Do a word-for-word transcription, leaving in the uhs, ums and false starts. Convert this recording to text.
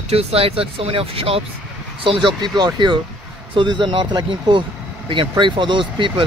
Two sides are so many of shops, so much of people are here. So this is the North Lakhimpur. We can pray for those people.